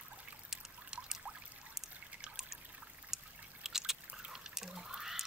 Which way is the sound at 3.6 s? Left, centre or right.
Centre.